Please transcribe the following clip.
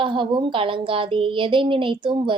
கலங்காதே. எதை நினைத்தும்.